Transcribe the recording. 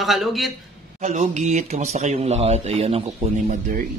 Kalugit! Kalugit, kamusta kayong lahat? Ayan ang kuko ni Mother.